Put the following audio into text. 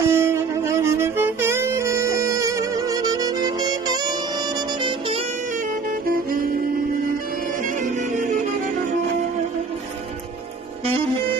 (no speech)